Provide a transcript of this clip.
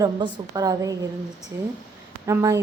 ரொம்ப சூப்பராகவே இருந்துச்சு. நம்ம.